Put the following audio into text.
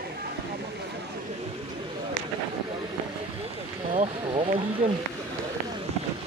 Ja, wo wollen wir liegen?